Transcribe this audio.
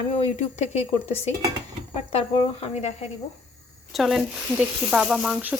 আমিও ইউটিউব থেকেই করতেছি, বাট তারপরও আমি দেখাই দিব। চলেন দেখি বাবা মাংস।